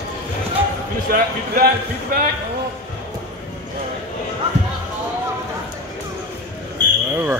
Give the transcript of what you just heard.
Finish that. Beat the back. Beat the back. Game over.